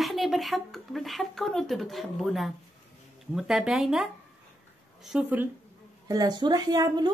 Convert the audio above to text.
نحن بنحبكم وأنتم بتحبونا. متابعينا شوفوا هلا شو رح يعملوا.